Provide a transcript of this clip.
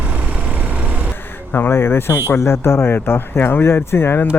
നമ്മളെ ഏകദേശം കൊല്ലത്താറായി കേട്ടോ. ഞാൻ വിചാരിച്ച് ഞാൻ എന്താ.